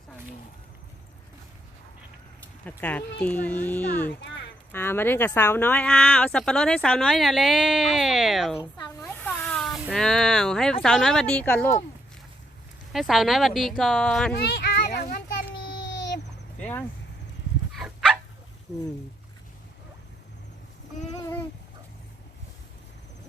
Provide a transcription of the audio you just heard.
อากาศดี มาเล่นกับสาวน้อยเอาสับปะรดให้สาวน้อยหน่อยเร็ว สาวน้อยก่อน อ้าวให้สาวน้อยหวัดดีก่อนลูก ให้สาวน้อยหวัดดีก่อน ไม่เอาเดี๋ยวมันจะหนีบ เสียง อืม อืม